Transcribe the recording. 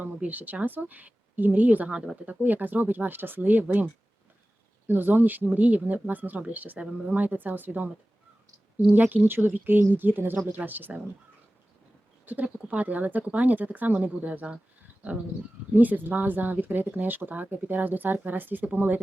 Більше часу і мрію загадувати таку, яка зробить вас щасливим. Ну, зовнішні мрії, вони вас не зроблять щасливими. Ви маєте це усвідомити. Ніякі ні чоловіки, ні діти не зроблять вас щасливими. Тут треба покупати, але це купання, це так само не буде за місяць-два, за відкрити книжку, так, піти раз до церкви, раз сісти помолитися.